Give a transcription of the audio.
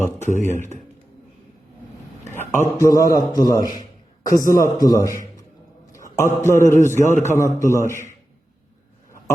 Battığı yerde. Atlılar atlılar, kızıl atlılar, atları rüzgar kanatlılar.